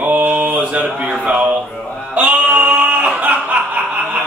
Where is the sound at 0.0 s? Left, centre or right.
Right.